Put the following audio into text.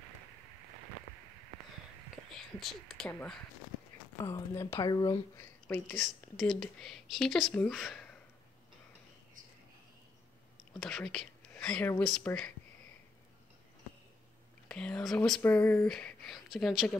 Okay, check the camera. Oh, and then party room. Wait, did he just move? What the freak? I hear a whisper. Okay, that was a whisper. So gonna check it.